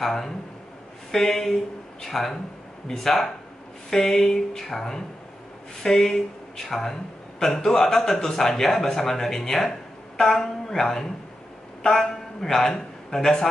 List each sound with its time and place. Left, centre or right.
0.0 s a man's voice: centre